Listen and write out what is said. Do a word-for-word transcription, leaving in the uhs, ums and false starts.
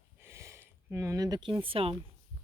Ну, не до кінця.